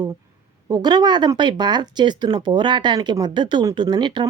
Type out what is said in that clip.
ఉగ్రవాదంపై భారత్ చేస్తున్న పోరాటానికి మద్దతు ఉంటుందని ట్రంప్.